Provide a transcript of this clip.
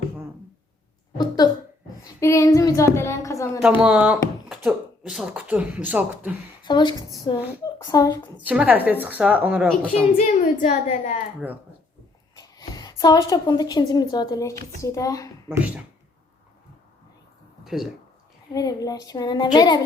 Utduq. Birinci mücadələni kazanırıq. Tamam. Kutu, misal kutu, misal kutu. Savaş kutusu. Savaş kutusu. Kimə karakter çıxsa ona Royal Pass. İkinci mücadilə. Royal Pass. Savaş topunda ikinci mücadiləyə keçirik də. Başla. Tez. Nə verə bilər ki mənə? Nə verə bilər?